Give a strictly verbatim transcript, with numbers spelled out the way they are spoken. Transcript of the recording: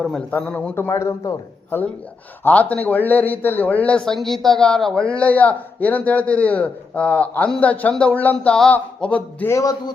ಮೇಲೆ ತನ್ನನ್ನು ಉಂಟು ಮಾಡಿದಂಥವ್ರೆ. ಹಲ್ಲೆಲೂಯ. ಆತನಿಗೆ ಒಳ್ಳೆ ರೀತಿಯಲ್ಲಿ ಒಳ್ಳೆ ಸಂಗೀತಗಾರ, ಒಳ್ಳೆಯ ಏನಂತ ಹೇಳ್ತೀರಿ, ಆ, ಅಂದ ಚಂದ ಉಳ್ಳಂತ ಒಬ್ಬ ದೇವದೂತ.